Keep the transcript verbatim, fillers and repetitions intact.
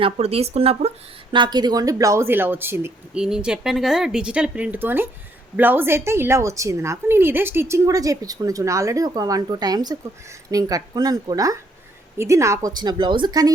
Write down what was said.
అప్పుడు తీసుకున్నప్పుడు నాకు ఇదిగోండి బ్లౌజ్ ఇలా వచ్చింది. ఈ నేను చెప్పాను కదా, డిజిటల్ ప్రింట్తోనే బ్లౌజ్ అయితే ఇలా వచ్చింది నాకు. నేను ఇదే స్టిచ్చింగ్ కూడా చేయించుకున్నాను చూడండి. ఆల్రెడీ ఒక one two times నేను కట్టుకున్నాను కూడా. ఇది నాకు వచ్చిన బ్లౌజ్. కానీ.